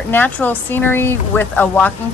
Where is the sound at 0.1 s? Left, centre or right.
Centre.